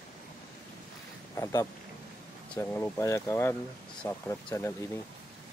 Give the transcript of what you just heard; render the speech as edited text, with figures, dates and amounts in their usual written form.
Mantap. Jangan lupa ya kawan, subscribe channel ini.